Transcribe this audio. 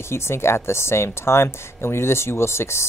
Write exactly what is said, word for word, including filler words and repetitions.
heatsink at the same time. And when you do this, you will successfully